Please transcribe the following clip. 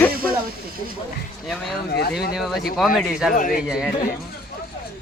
એમાં એવું છે, ધીમે ધીમે પછી કોમેડી ચાલુ થઈ જાય એટલે.